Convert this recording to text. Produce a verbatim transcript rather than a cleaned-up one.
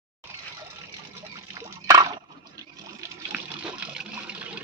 (no speech)